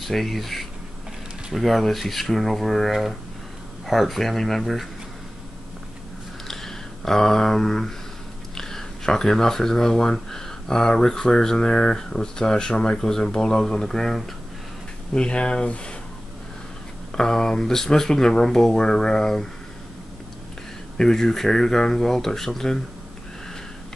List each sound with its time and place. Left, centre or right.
0.0 s speech: centre
6.4 s a sound: centre
8.5 s speech: centre
15.1 s speech: centre
17.1 s speech: centre
21.0 s speech: centre